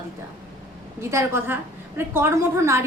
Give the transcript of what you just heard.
গীতার কথা, মানে কর্মঠ নারী।